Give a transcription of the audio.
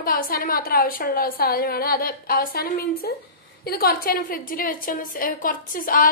അവസാനം മാത്രം ആവശ്യമുള്ള സാധനമാണ് അത്. അവസാനം മീൻസ് ഇത് കുറച്ച് നേരം ഫ്രിഡ്ജിൽ വെച്ചൊന്ന് കുറച്ച് ആ.